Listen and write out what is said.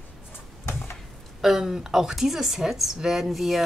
Auch diese Sets werden wir